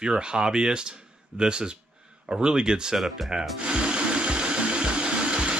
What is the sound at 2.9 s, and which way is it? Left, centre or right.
Speech, centre.